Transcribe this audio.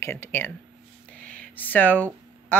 In. So